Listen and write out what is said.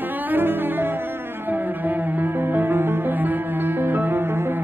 (no speech)